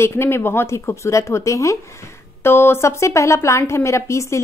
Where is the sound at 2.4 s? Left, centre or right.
Left.